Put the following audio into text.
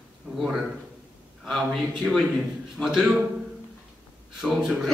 В город. А объектива нет. Смотрю, солнце уже.